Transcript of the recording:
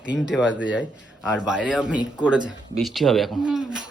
3টে বাজতে যায়, আর বাইরে মেঘ করেছে, বৃষ্টি হবে এখন।